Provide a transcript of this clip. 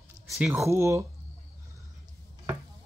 Sin jugo.